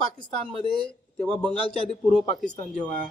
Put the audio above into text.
पाकिस्तानमध्ये तेव्हा बंगालच्या आधी पूर्व पाकिस्तान जेव्हा.